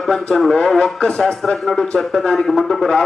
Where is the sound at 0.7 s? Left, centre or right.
Centre.